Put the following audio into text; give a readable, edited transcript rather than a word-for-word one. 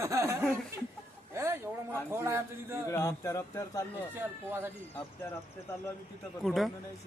ए, एवढं मोठं खोड आहे आमचं तिथं. इकडे हप्त्यावर हप्त्यावर चाललो. स्पेशल पोहासाठी. हप्त्यावर हप्ते चाललो आम्ही तिथं, पण कुठं? पाहुणं नाही.